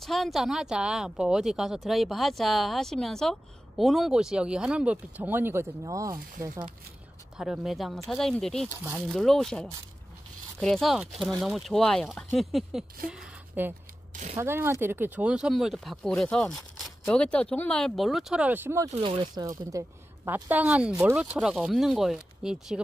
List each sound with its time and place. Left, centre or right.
0.0 s speech: centre
7.3 s speech: centre
13.1 s a sound: centre
14.3 s speech: centre
18.9 s speech: right; by 22.8 s centre